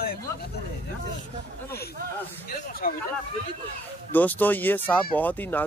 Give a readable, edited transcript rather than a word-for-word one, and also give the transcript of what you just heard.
दोस्तों ये सांप बहुत ही।